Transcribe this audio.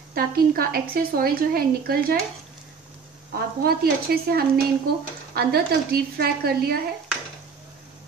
ताकि इनका excess oil जो है निकल जाए। और बहुत ही अच्छे से हमने इनको अंदर तक डीप फ्राई कर लिया है।